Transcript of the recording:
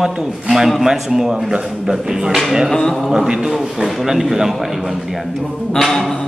Tuh pemain-pemain semua udah ke ISL. Waktu itu kebetulan dipegang Pak Iwan Budianto.